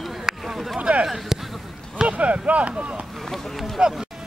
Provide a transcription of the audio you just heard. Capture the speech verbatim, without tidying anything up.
Uderz! Super, brawo!